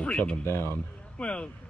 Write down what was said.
Coming down. Well,